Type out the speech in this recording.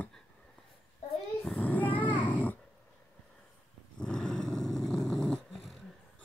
Who's that?